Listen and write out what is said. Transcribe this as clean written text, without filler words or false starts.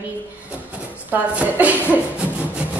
Started.